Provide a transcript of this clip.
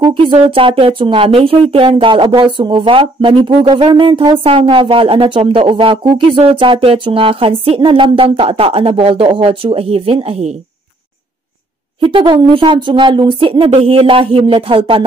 Kuki-Zo chate chunga Meitei ten gal abol sung uva Manipur government thal sanga wal ana chomda uva Kuki-Zo chate chunga khansi na lamdang ta ta ana bol do ho chu a hi vin a hi. Hitabang nilham chunga lungsi na behela him le thalpana.